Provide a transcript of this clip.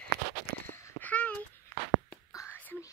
Hi. Oh, so many.